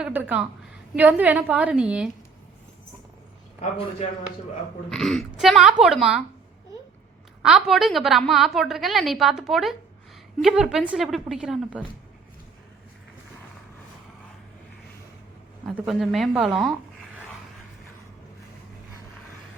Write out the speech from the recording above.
இருக்கான். இங்கே வந்து வேணா பாரு நீ. ஆ போடு, சேமா, ஆ போடு. சரிம்மா, ஆ போடுமா, ஆ போடு. இங்கே பாரு, அம்மா ஆ போட்டிருக்கேன்ல, நீ பார்த்து போடு. இங்கே பாரு, பென்சில் எப்படி பிடிக்கிறான்னு பாரு. அது கொஞ்சம் மேம்பாலம்.